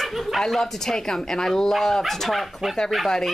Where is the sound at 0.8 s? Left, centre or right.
Centre.